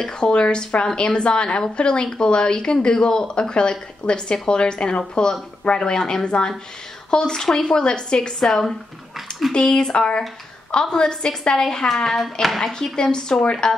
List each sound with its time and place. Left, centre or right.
0.0 s a woman's voice: left
12.2 s speech: centre
12.7 s speech: centre